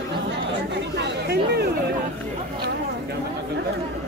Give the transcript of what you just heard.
حلو.